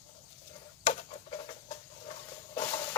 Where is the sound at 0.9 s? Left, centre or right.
Left.